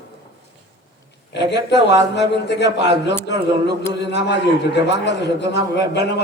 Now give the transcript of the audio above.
এক একটা ওয়াজ মাহফিল থেকে 5 জন 10 জন লোক যদি নামাজি হইতো, তো বাংলাদেশে তো বেনামাজি।